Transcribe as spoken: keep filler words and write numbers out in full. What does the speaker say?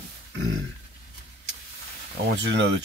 I want you to know that.